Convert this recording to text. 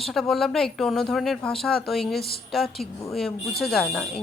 ভাষাটা বললাম না, একটু অন্য ধরনের ভাষা, তো ইংলিশটা ঠিক বুঝে যায় না।